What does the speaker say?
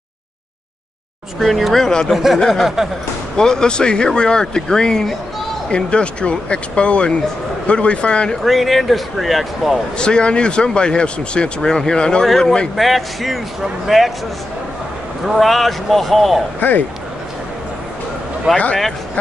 Screwing you around, I don't do that. Well, let's see, here we are at the Green Industrial Expo, and who do we find? Green Industry Expo. See, I knew somebody'd have some sense around here, and I know it wasn't me. We're here with Max Hughes from Max's Garage Mahal. Hey. Right, Max?